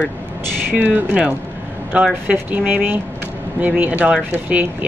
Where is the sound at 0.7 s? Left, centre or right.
Centre.